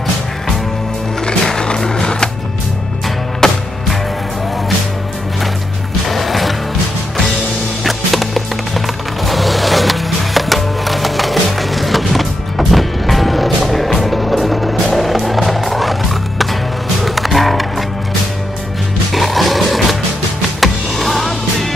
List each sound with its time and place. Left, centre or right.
2.0 s music: left
3.4 s music: left
6.0 s music: centre
7.8 s music: centre
19.1 s music: centre